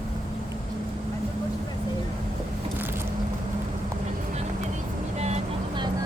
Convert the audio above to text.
완전 조심하세요. 5만 원대도 있습니다. 자주 10,000원.